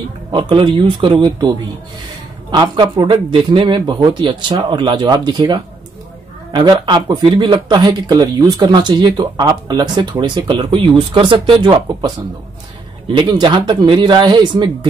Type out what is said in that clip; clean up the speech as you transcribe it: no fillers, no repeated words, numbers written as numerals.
और colour use करोगे तो भी आपका प्रोडक्ट देखने में बहुत ही अच्छा और लाजवाब दिखेगा। अगर आपको फिर भी लगता है कि कलर यूज करना चाहिए तो आप अलग से थोड़े से कलर को यूज कर सकते हैं जो आपको पसंद हो। लेकिन जहां तक मेरी राय है, इसमें।